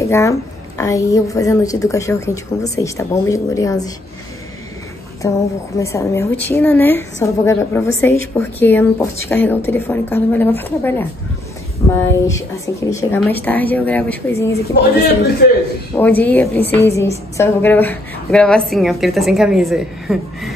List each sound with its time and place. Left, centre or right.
0.0 s a woman's voice: centre
5.2 s a woman's voice: centre
12.6 s a woman's voice: centre
14.7 s a man's voice: left
15.9 s a woman's voice: centre